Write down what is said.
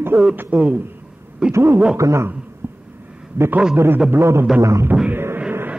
Coat, oh, it won't work now because there is the blood of the Lamb.